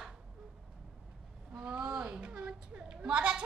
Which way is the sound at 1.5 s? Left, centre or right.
Right.